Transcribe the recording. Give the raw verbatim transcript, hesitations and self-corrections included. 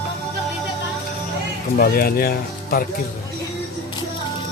Kembaliannya parkir.